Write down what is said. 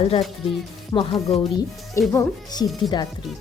কালরাত্রি, মহাগৌরী এবং সিদ্ধিদাত্রী।